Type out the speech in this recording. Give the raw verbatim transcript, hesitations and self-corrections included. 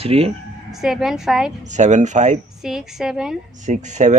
Three Seven five seven five six seven six seven.